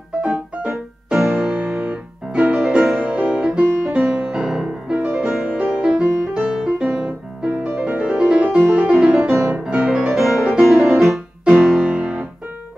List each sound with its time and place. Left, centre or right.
0.2 s music: centre
1.5 s music: right
2.6 s music: centre
3.0 s music: right
8.1 s music: centre
11.9 s music: centre